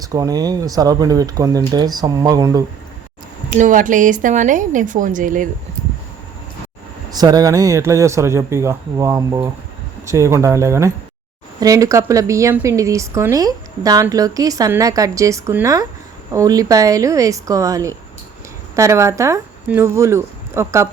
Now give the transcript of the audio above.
వేసుకొని సర్వపిండి పెట్టుకొని తింటే సమ్మగా ఉండు. నువ్వు అట్లా చేస్తావనే నేను ఫోన్ చేయలేదు. సరే కానీ ఎట్లా చేస్తారో చెప్పు ఇక. వాంబో చేయకుండా కానీ. 2 కప్పుల బియ్యం పిండి తీసుకొని దాంట్లోకి సన్నగా కట్ చేసుకున్న ఉల్లిపాయలు వేసుకోవాలి. తర్వాత నువ్వులు 1 కప్పు.